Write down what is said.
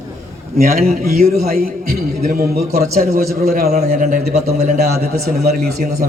ഞാൻ ഈ ഒരു ഹൈ ഇതിനു മുമ്പ് കുറച്ച് അനുഭവിച്ചിട്ടുള്ള ഒരാളാണ്. ഞാൻ 2019 എന്റെ ആദ്യത്തെ സിനിമ റിലീസ് ചെയ്യുന്ന സമയത്ത്.